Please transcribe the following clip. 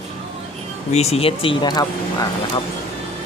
VCHG นะครับนะครับ